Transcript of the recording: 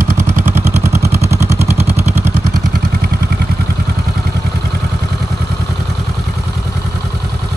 (no speech)